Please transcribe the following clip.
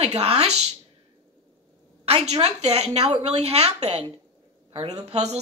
My gosh, I dreamt that and now it really happened. Part of the puzzle.